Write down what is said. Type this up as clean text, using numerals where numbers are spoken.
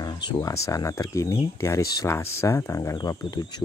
Suasana terkini di hari Selasa tanggal 27